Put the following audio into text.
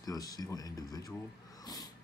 Still a single individual.